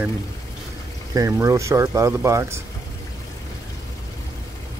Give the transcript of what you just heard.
Came real sharp out of the box.